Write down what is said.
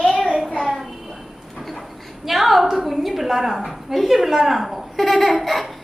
7 വയസ്സാകുമ്പോ. ഞാൻ ഓർത്ത് കുഞ്ഞു പിള്ളേരാണ്, വലിയ പിള്ളേരാണല്ലോ.